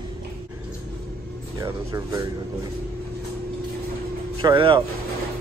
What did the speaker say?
Yeah, those are very ugly. Try it out.